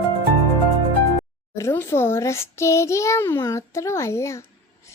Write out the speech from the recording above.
വെറും forest area മാത്രമല്ല.